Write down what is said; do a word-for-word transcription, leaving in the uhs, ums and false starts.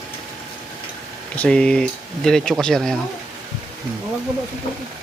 Kasi diretso kasi yan, ayan. Oh. Hmm.